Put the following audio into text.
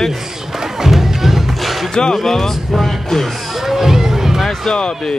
Good job, Bubba. Practice. Nice job, B.